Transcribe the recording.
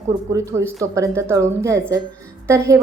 कुरकुरीत होईस तोपर्यंत तळून घ्यायचे आहेत. तर हे.